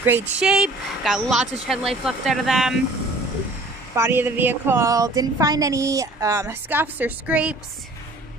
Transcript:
Great shape, got lots of tread life left out of them. Body of the vehicle, didn't find any scuffs or scrapes.